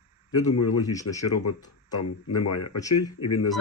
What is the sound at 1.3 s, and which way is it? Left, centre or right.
Speech, left.